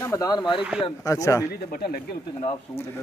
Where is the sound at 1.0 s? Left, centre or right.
Left.